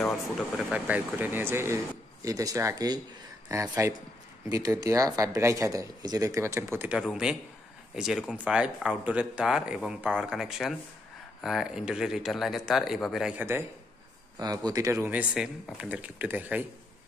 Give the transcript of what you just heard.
দেওয়াল ফুটো করে পাইপ বাইর করে নিয়ে যায়। এই দেশে আগেই পাইপ ভিতর দিয়া পাইপ রাইখা দেয়। এই যে দেখতে পাচ্ছেন প্রতিটা রুমে এই যে এরকম পাইপ, আউটডোরের তার এবং পাওয়ার কানেকশন, ইনডোরের রিটার্ন লাইনের তার এভাবে রাইখা দেয়। প্রতিটা রুমে সেম। আপনাদেরকে একটু দেখাই।